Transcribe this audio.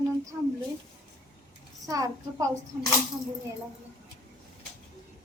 म्हणून थांबलोय. सारखं पाऊस थांबून थांबून यायला लागला.